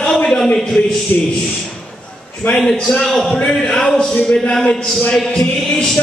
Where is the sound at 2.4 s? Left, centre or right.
Left.